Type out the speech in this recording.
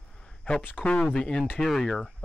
Helps cool the interior.